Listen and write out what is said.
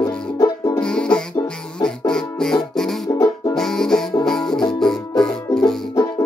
(no speech)